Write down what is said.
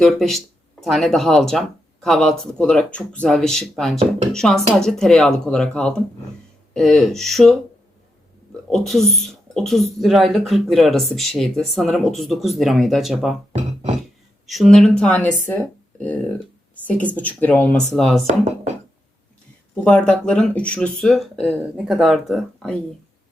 4-5 tane daha alacağım. Kahvaltılık olarak çok güzel ve şık bence. Şu an sadece tereyağlık olarak aldım. Şu 30 lirayla 40 lira arası bir şeydi. Sanırım 39 lira mıydı acaba? Şunların tanesi 8,5 lira olması lazım. Bu bardakların üçlüsü ne kadardı? Ay.